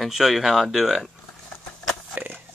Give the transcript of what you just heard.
And show you how I do it.